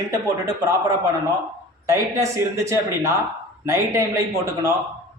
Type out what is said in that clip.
போட்டுட்டு ப்ராப்பராக பண்ணணும். டைட்னஸ் இருந்துச்சு அப்படின்னா நைட் டைம்லையும் போட்டுக்கணும்.